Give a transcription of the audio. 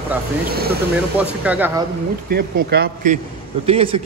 Pra frente, porque eu também não posso ficar agarrado muito tempo com o carro, porque eu tenho esse aqui.